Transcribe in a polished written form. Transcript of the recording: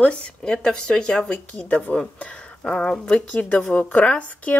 Это все я выкидываю. Выкидываю краски.